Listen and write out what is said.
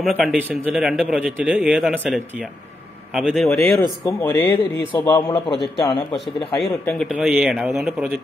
നമ്മൾ കണ്ടീഷൻസിൽ രണ്ട് പ്രൊജക്റ്റിൽ ഏതാണ് സെലക്ട് ചെയ്യുക? അപ്പോൾ ഇത് ഒരേ റിസ്ക്കും ഒരേ സ്വഭാവമുള്ള പ്രൊജക്റ്റാണ്. പക്ഷേ ഇതിൽ ഹൈ റിട്ടേൺ കിട്ടുന്നത് എ ആണ്. അതുകൊണ്ട് പ്രൊജക്ട്.